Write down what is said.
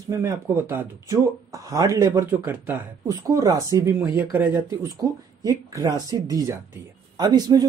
इसमें मैं आपको बता दूं, जो हार्ड लेबर जो करता है उसको राशि भी मुहैया कराई जाती है, उसको एक राशि दी जाती है। अब इसमें जो